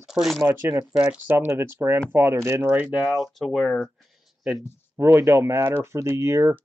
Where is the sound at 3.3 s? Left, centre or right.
Centre.